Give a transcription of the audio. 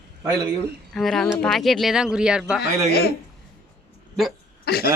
வாயில கையோடு. அங்க பாக்கெட்லேயே தான் குறியா இருப்பான். வாயில கையோடு.